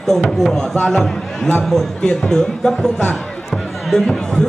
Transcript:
Tùng của Gia Lâm là một kiện tướng cấp quốc gia, đứng giữ.